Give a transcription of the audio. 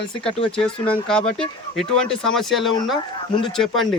కలిసికట్టుగా చేస్తున్నాం కాబట్టి ఎటువంటి సమస్యలు ఉన్నా ముందు చెప్పండి.